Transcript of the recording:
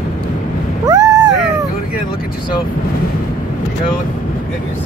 Woo! Say it, do it again. Look at yourself. You gotta look at yourself.